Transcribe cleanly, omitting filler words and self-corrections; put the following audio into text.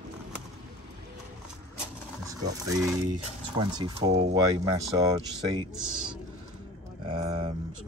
It's got the 24-way massage seats. It's